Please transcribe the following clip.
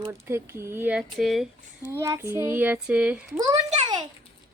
মধ্যে কি আছে? কি আছে? কি আছে? বুবুন গেলে।